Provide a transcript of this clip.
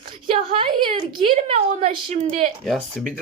Ya hayır, girme ona şimdi. Ya Speed.